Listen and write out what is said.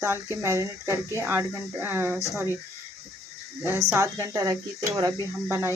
डाल के मैरिनेट करके 8 घंटा, सॉरी 7 घंटा रखी थी और अभी हम बनाएंगे।